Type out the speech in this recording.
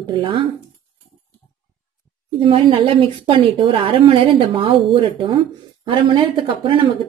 விட்டுடலாம். இது மாதிரி நல்லா மிக்ஸ் பண்ணிட்டு ஒரு அரை மணி நேரம் இந்த மாவு ஊறட்டும். அரை மணி நேரத்துக்கு அப்புறம் நமக்கு